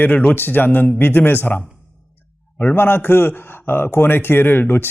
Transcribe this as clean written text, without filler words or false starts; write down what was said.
기회를 놓치지 않는 믿음의 사람, 얼마나 그 구원의 기회를 놓치지